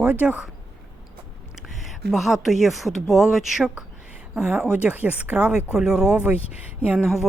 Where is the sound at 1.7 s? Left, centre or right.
Centre.